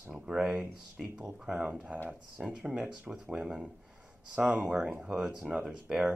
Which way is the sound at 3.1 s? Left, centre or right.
Centre.